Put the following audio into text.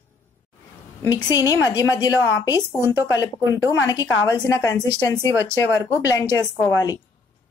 మిక్సీని మధ్య మధ్యలో ఆపి స్పూన్తో కలుపుకుంటూ మనకి కావలసిన కన్సిస్టెన్సీ వచ్చే వరకు బ్లెండ్ చేసుకోవాలి.